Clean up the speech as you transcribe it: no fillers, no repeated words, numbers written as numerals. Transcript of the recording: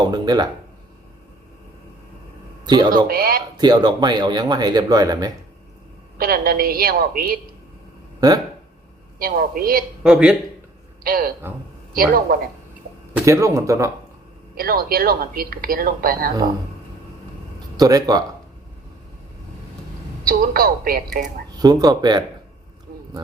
91ได้ล่ะ ที่เอาดอกไม้เอาหยังมาให้เรียบร้อยแล้วไหม ก็นั่นนั่นนี่ยังว่าผิด ฮะ ยังว่าผิด ว่าผิด เออ เอา เขียนลงบ่เนี่ย ไปเขียนลงกันตัวเนาะ เขียนลงก็เขียนลงกันผิดก็เขียนลงไปหา เออตัวใดก็ 098ก็ยังว่า 098